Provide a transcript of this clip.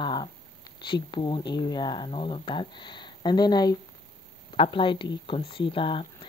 cheekbone area and all of that. And then I applied the concealer.